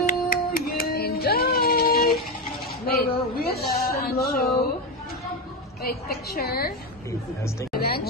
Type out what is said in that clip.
You. Enjoy! Wait, Wish and blow. Wait, picture. Then.